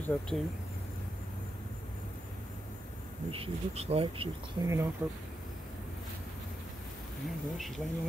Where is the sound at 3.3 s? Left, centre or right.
Right.